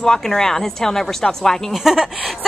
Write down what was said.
Walking around, his tail never stops wagging. So